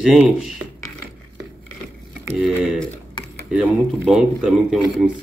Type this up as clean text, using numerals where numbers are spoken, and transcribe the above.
Gente, ele é muito bom, que também tem um princípio.